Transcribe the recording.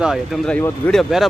ಯಾಕಂದರೆ ಇವತ್ತು ವಿಡಿಯೋ ಬೇರೆ.